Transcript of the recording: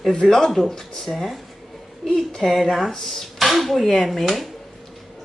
W lodówce i teraz spróbujemy.